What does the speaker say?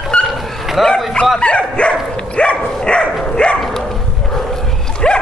Bravo, e fată!